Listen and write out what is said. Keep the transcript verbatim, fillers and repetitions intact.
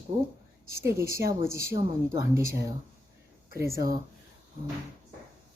시댁의 시아버지, 시어머니도 안 계셔요. 그래서 어,